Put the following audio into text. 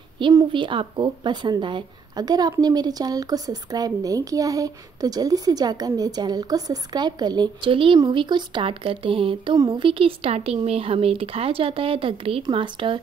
ये मूवी आपको पसंद आए। अगर आपने मेरे चैनल को सब्सक्राइब नहीं किया है तो जल्दी से जाकर मेरे चैनल को सब्सक्राइब कर लें। चलिए मूवी को स्टार्ट करते हैं। तो मूवी की स्टार्टिंग में हमें दिखाया जाता है the great master.